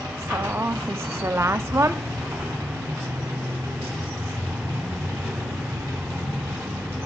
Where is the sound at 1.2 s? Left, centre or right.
Right.